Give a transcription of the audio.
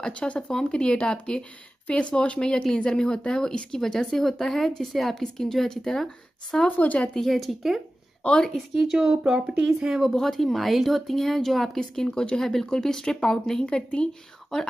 अच्छा सा form create आपके फेस वॉश में या क्लींजर में होता है वो इसकी वजह से होता है, जिससे आपकी स्किन जो है अच्छी तरह साफ़ हो जाती है, ठीक है। और इसकी जो प्रॉपर्टीज़ हैं वो बहुत ही माइल्ड होती हैं, जो आपकी स्किन को जो है बिल्कुल भी स्ट्रिप आउट नहीं करती और।